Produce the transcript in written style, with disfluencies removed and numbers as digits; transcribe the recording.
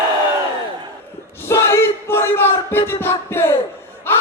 শহীদ পরিবার বেঁচে থাকতে।